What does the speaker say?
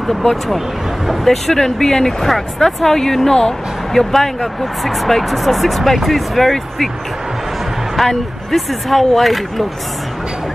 The bottom, there shouldn't be any cracks. That's how you know you're buying a good 6x2. So 6x2 is very thick, and this is how wide it looks.